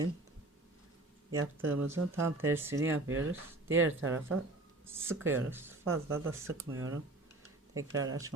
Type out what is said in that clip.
Yaptığımızın tam tersini yapıyoruz. Diğer tarafa sıkıyoruz. Fazla da sıkmıyorum. Tekrar açma.